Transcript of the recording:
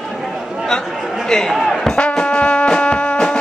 Un et.